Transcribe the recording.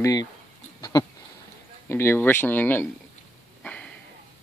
Be wishing you not.